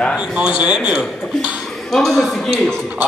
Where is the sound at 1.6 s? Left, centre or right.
Centre.